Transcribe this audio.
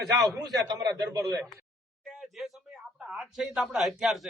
જાઓ, શું છે તમારા દરબાર હોય? જે સમયે આપણા હાથ સહિત આપણા હથિયાર છે.